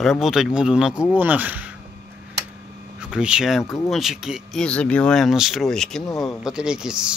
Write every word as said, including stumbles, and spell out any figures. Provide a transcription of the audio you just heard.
Работать буду на кулонах. Включаем кулончики и забиваем настроечки. Ну, батарейки.